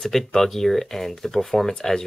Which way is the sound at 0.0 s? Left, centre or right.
Centre.